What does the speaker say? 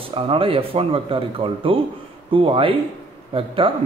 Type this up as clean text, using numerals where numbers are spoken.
அதனால் F1 vector equal to 2i vector.